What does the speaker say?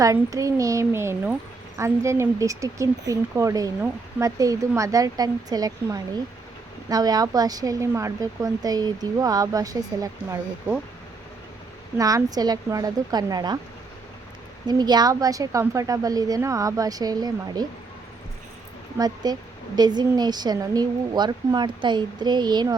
Country name ಏನು ಅಂದರೆ ನಿಮ್ಮ ಡಿಸ್ಟಿಕ್ಕಿನ ಪಿನ್ ಕೋಡ್ ಏನು. ಮತ್ತು ಇದು mother tongue select ಮಾಡಿ. ನಾವು ಯಾವ ಭಾಷೆಯಲ್ಲಿ ಮಾಡಬೇಕು ಅಂತ ಇದ್ದೀವೋ ಆ ಭಾಷೆ ಸೆಲೆಕ್ಟ್ ಮಾಡಬೇಕು. ನಾನು ಸೆಲೆಕ್ಟ್ ಮಾಡೋದು ಕನ್ನಡ. ನಿಮಗೆ ಯಾವ ಭಾಷೆ ಕಂಫರ್ಟಬಲ್ ಇದೆಯೋ ಆ ಭಾಷೆಯಲ್ಲೇ ಮಾಡಿ. ಮತ್ತು ಡೆಸಿಗ್ನೇಷನು, ನೀವು ವರ್ಕ್ ಮಾಡ್ತಾ ಇದ್ದರೆ ಏನು.